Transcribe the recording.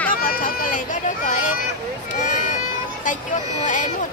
Koj qhov chocolate koj rau kom tais cua tuag es muaj.